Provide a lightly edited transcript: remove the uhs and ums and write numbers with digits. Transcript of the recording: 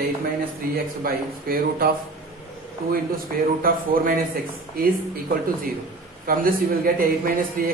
8 minus 3x by square root of 2 into square root of 4 minus x is equal to 0. From this you will get 8 minus 3x.